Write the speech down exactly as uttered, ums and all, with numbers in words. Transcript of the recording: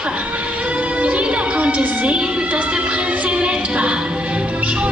Jeder konnte sehen, dass der Prinz sehr nett war. Schon.